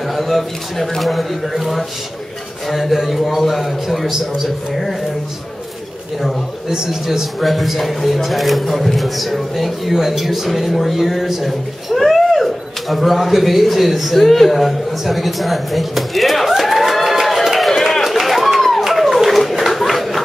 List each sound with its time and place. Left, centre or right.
0.1 s speech: centre
6.7 s a man's voice: centre
7.1 s speech: centre
18.2 s a sound: centre